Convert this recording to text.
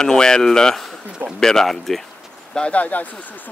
Manuel Berardi. Dai, dai, dai, su, su, su.